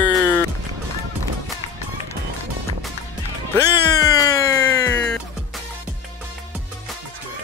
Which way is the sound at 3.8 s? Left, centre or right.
Left.